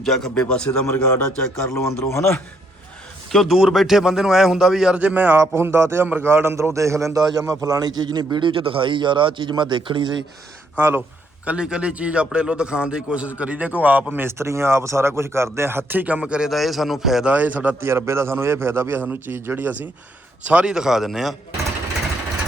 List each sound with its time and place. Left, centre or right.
0.0 s a man's voice: centre
1.6 s speech: left
3.3 s speech: centre
4.9 s a man's voice: centre
5.4 s a man's voice: right
10.8 s a man's voice: right
11.4 s a man's voice: centre
17.3 s a man's voice: right
20.5 s a man's voice: centre